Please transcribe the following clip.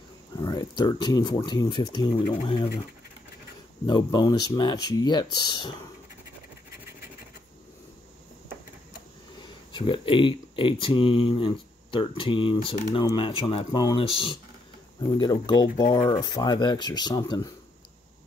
All right, 13, 14, 15. We don't have no bonus match yet. So we got 8, 18, and 13. So no match on that bonus. And we get a gold bar, a 5X or something.